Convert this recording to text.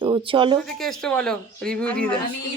তো চলো। থেকে এসছো বলো, রিভিউ দিয়ে দাও।